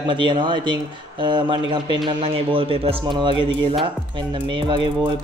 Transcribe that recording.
තියෙනවා. ඉතින් මම නිකන් පෙන්නන්නම් ඒ වෝල්පේපර්ස් මොන වගේද කියලා. මෙන්න මේ වගේ.